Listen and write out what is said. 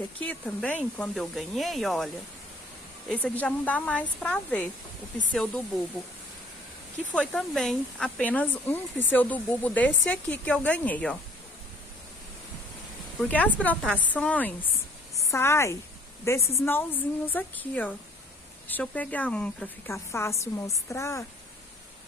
Aqui também, quando eu ganhei, olha, esse aqui já não dá mais pra ver, o pseudobulbo, que foi também apenas um pseudobulbo desse aqui que eu ganhei, ó. Porque as brotações saem desses nozinhos aqui, ó. Deixa eu pegar um pra ficar fácil mostrar.